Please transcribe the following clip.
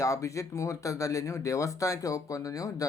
ಅಭಿಜಿತ್ ಮುಹೂರ್ತದಲ್ಲಿ ನೀವು ದೇವಸ್ಥಾನಕ್ಕೆ ಹೋಗ್ಕೊಂಡು ನೀವು.